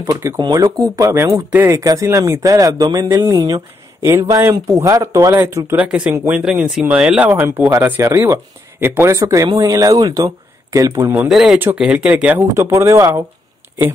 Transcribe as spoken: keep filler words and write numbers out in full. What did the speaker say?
Porque como él ocupa, vean ustedes, casi la mitad del abdomen del niño, él va a empujar todas las estructuras que se encuentran encima de él, la va a empujar hacia arriba. Es por eso que vemos en el adulto que el pulmón derecho, que es el que le queda justo por debajo, es